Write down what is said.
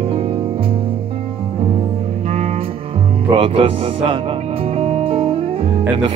Brought the sun and the